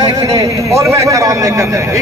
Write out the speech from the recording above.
علماء کرام نے کرنا ہے۔